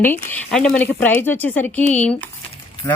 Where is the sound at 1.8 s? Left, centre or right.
Left.